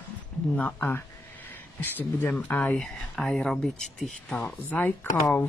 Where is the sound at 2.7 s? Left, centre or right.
Centre.